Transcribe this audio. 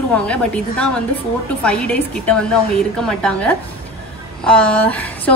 But இதுதான் வந்து 4 to 5 days கிட்ட வந்து அவங்க இருக்க மாட்டாங்க. ஸோ.